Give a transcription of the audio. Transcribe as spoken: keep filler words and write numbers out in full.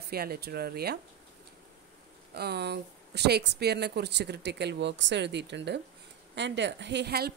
Literaria. ഷേക്സ്പിയറിനെ കുറിച്ച് critical works എഴുതിയിട്ടുണ്ട്. And he help.